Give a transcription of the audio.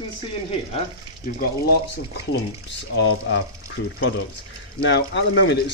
You can see in here, you've got lots of clumps of our crude product. Now, at the moment, it's